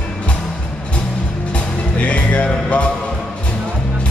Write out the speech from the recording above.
You ain't got a bother.